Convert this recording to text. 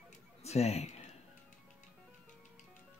Tiens.